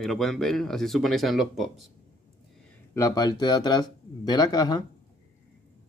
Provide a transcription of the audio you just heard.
Ahí lo pueden ver, así supone que sean los pops. La parte de atrás de la caja.